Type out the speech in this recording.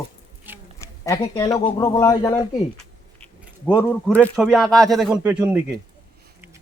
একে কেন গোগ্র বলা হয় জানেন কি? গরুর খুরের ছবি আঁকা আছে দেখুন পেছন দিকে।